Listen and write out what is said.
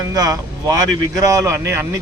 వారి విగ్రహాలు అన్ని.